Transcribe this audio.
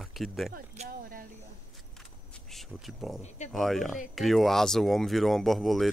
Aqui dentro. Olha que da hora ali, ó. Show de bola. Olha, criou asa, o homem virou uma borboleta.